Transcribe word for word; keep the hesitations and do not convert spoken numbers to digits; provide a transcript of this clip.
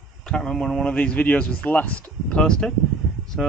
Can't remember when one of these videos was last posted, so.